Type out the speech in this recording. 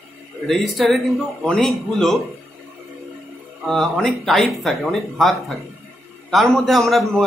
রেজিস্টারের কিন্তু অনেকগুলো অনেক টাইপ থাকে, অনেক ভাগ থাকে। তার মধ্যে আমরা